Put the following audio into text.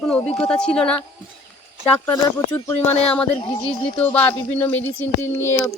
কোনো অভিজ্ঞতা ছিল না। ডাক্তাররা প্রচুর পরিমাণে আমাদের ভিজিট নিত বা বিভিন্ন মেডিসিন নিয়ে।